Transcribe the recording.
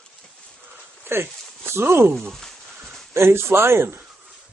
Okay, zoom. And he's flying.